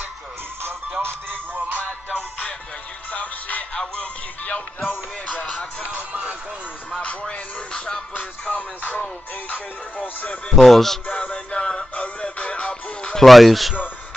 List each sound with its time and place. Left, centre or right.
0.9 s music: right
3.1 s music: left
6.9 s music: left
8.1 s music: left
10.5 s speech: centre
11.1 s music: centre
13.2 s speech: centre